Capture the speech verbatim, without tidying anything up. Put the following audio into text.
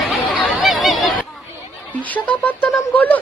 Visakhapatnam গড়ল।